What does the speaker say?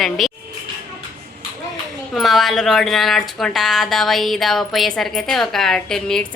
అండి. మా వాళ్ళు రోడ్డున నడుచుకుంటా ఆ దావా ఈ దావా పోయేసరికి అయితే ఒక 10 మినిట్స్.